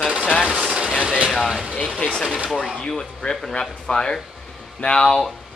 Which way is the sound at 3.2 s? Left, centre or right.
Centre.